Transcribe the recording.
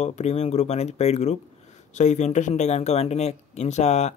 Premium group అనేది paid group. So if interest ఉంటే కనుక వెంటనే ఇన్స్టా.